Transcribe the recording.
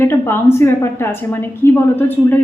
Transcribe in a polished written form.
একটা বাউন্সি ব্যাপারটা আছে, মানে কি বলতো, চুলটা।